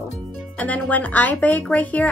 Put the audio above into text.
And then when I bake right here,